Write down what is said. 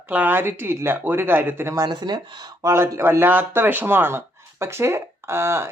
Clarity ഇല്ല ഒരു കാര്യത്തിന്. മനസ്സിന് വല്ലാത്ത വിഷമമാണ്. പക്ഷേ.